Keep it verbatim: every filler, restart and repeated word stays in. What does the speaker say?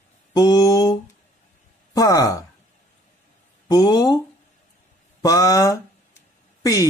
Pu, pa, pu, pa, pi.